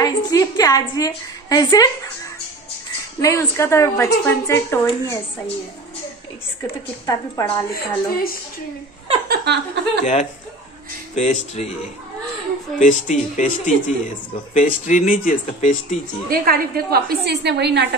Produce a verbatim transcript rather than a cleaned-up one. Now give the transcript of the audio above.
इसलिए क्या आज ये ऐसे नहीं, उसका तो बचपन से टोन ही ऐसा ही है। इसको तो कितना भी पढ़ा लिखा लो। क्या pastry, pastry pastry चाहिए इसको, पेस्ट्री नहीं चाहिए इसको, पेस्ट्री चाहिए। देख आरिफ देख, वापस से इसने वही नाटक।